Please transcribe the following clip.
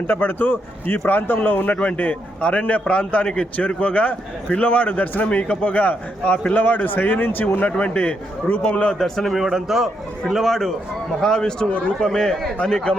వెంటపడుతూ ఈ ప్రాంతంలో ఉన్నటువంటి అరణ్య ప్రాంతానికి చేరుకోగా పిల్లవాడు దర్శనం ఇకపోగా ఆ పిల్లవాడు శయనించి ఉన్నటువంటి రూపంలో దర్శనం ఇవ్వడంతో పిల్లవాడు మహావిష్ణువు రూపమే అని.